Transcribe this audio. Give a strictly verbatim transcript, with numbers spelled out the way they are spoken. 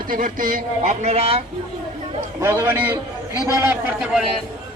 করতে করতে আপনারা ভগবানের কৃপা লাভ করতে পারেন।